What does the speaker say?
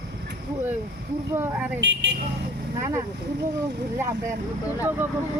পূর্ব, আরে না না, পূর্ব আমরা পূর্ব।